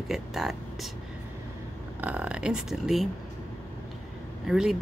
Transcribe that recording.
Get that instantly. I really